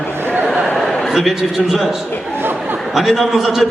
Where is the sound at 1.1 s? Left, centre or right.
Centre.